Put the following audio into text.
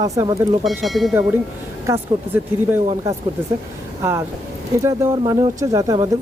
আছে আমাদের লোপারের সাথে কিন্তু অ্যাবোর্ডিং কাজ করতেছে, 3x1 কাজ করতেছে। আর এটা দেওয়ার মানে হচ্ছে যাতে আমাদের